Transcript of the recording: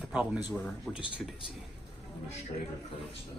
The problem is we're just too busy. On a straight or curved stuff.